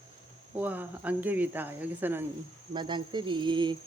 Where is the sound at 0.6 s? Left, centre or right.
Centre.